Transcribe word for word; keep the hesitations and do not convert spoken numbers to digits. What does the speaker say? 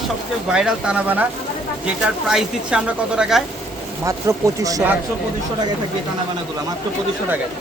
সবচেয়ে ভাইরাল তানাবানা, যেটার প্রাইস দিচ্ছি আমরা কত টাকায়? মাত্র পঁচিশশো। মাত্র পঁচিশশো টাকায় থাকবে এই তানাবানাগুলো, মাত্র পঁচিশশো টাকায়।